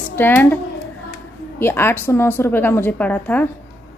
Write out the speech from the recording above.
Stand ये 800-900 रुपये का मुझे पड़ा था।